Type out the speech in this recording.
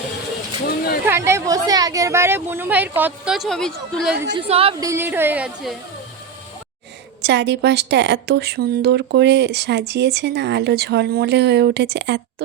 এখানটায় বসে আগের বারে বুনু ভাইয়ের কত ছবি তুলে দিচ্ছি, সব ডিলিট হয়ে গেছে। চারিপাশটা এত সুন্দর করে সাজিয়েছে না, আলো ঝলমলে হয়ে উঠেছে এত।